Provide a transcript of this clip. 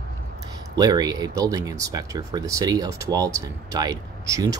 Larry, a building inspector for the city of Tualatin, died June